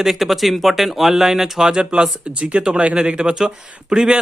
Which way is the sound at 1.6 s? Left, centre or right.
Right.